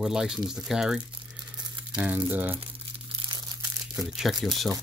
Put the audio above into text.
We're licensed to carry, and you got to check yourself.